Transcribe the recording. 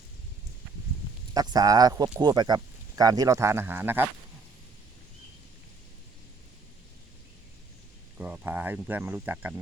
รักษาควบคู่ไปกับการที่เราทานอาหารนะครับ ก็พาให้เพื่อนๆมารู้จักกัน